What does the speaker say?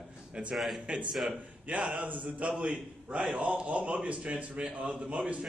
That's right. So yeah, no, this is a doubly right. All Mobius transformation, the Mobius.